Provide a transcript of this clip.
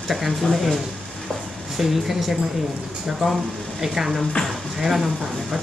จากการซื้อมาเอง ซื้อแคชเชียร์เช็คมาเอง แล้วก็ไอการนำฝากใช้เรานำฝากเนี่ยก็